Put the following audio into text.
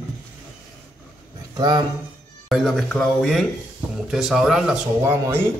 Mezclamos. Haberla mezclado bien, como ustedes sabrán, la sobamos ahí.